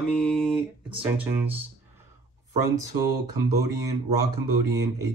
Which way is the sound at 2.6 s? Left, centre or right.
Right.